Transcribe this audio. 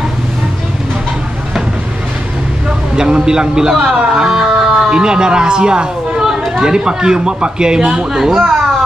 Jangan bilang-bilang orang, ini ada rahasia. Jadi Pak Kiai Mumu tuh.